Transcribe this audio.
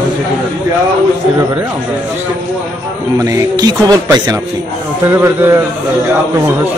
হয়েছে কিনা, এই ব্যাপারে আমরা। মানে কি খবর পাইছেন আপনি? তাদের বাড়িতে আক্রমণ হয়েছে।